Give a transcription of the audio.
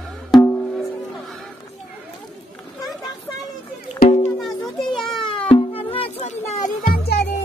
ད་དག་ས་ལེ་ཅི་ཏེ་ན་བཟོ་ཏེ་ཡ། ང་ཆོ་དི་ན་རི་དན་ཅ་རེ།